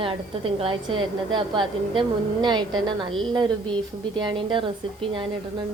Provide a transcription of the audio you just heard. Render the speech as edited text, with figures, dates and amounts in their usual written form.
അടുത്ത തിങ്കളാഴ്ച വരുന്നത്. അപ്പോൾ അതിന്റെ മുന്നായിട്ട് തന്നെ നല്ലൊരു ബീഫ് ബിരിയാണീന്റെ റെസിപ്പി ഞാൻ ഇടുന്നുണ്ട്.